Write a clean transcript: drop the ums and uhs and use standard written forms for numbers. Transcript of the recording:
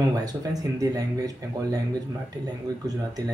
So friends, Hindi language, Bengal language, Marathi language, Gujarati.